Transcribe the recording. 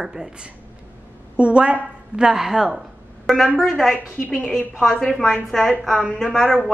Carpet. What the hell? Remember that keeping a positive mindset, no matter what.